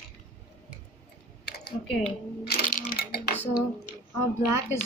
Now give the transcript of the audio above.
Okay, so our black is